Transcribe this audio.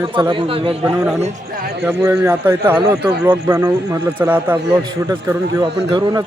चला मग ब्लॉग बनवून आणू. त्यामुळे मी आता इथं आलो होतो ब्लॉग बनवू म्हटलं, चला आता ब्लॉग शूटच करून घेऊ आपण घरूनच.